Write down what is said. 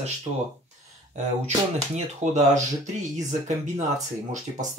Что у черных нет хода hg3 из-за комбинации. Можете поставить.